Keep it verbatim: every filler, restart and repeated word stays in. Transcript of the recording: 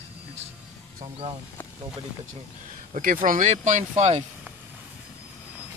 It's, it's on ground. Nobody touching it. Okay, from waypoint five.